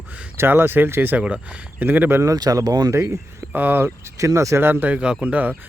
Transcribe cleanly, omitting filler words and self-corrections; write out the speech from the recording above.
చాలా సేల్ చేశా కూడా. ఎందుకంటే బెలెనోలు చాలా బాగుంటాయి. చిన్న సెడాన్ టైప్ కాకుండా.